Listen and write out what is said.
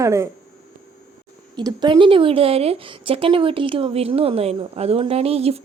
ആണ്. ഇത് പെണ്ണിന്റെ വീട്ടുകാർ ചെക്കന്റെ വീട്ടിലേക്ക് വിരുന്ന് വന്നായിരുന്നു. അതുകൊണ്ടാണ് ഈ ഗിഫ്റ്റ്.